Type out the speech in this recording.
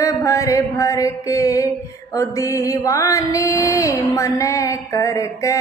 भर भर के, ओ दीवानी मने करके।